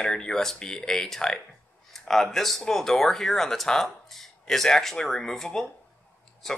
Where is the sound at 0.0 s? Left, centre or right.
Centre.